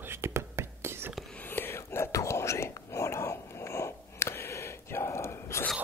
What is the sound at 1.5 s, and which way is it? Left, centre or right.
Whispering, left.